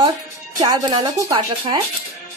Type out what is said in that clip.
और 4 बनाना को काट रखा है।